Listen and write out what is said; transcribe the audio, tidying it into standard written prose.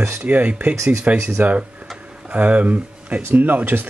Yeah, he picks these faces out. It's not just